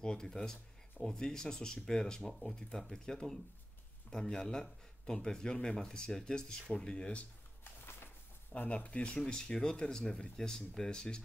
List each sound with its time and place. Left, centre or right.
0.0 s speech: centre
8.5 s speech: left